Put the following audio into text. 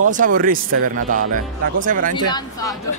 Cosa vorreste per Natale? La cosa è veramente... Fidanzato.